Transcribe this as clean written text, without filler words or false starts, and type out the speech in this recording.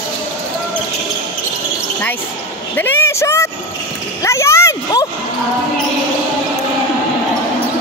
Nice. Dali, shoot! Lion! Oh!